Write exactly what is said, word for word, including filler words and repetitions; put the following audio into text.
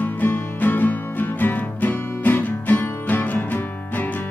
(no speech)